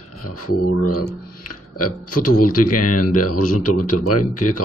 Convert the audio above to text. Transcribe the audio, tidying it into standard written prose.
For photovoltaic and horizontal wind turbine, click.